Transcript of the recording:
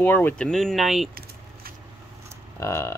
With the Moon Knight.